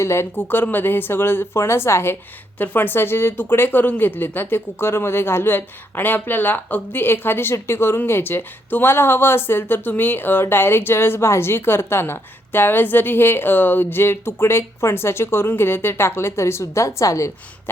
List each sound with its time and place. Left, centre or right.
0.0 s speech: left